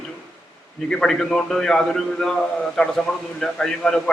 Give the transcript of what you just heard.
എനിക്ക് പഠിക്കുന്നതുകൊണ്ട് യാതൊരുവിധ തടസ്സങ്ങളൊന്നുമില്ല. കയ്യും കാലൊക്കെ.